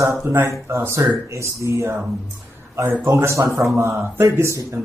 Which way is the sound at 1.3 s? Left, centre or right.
Right.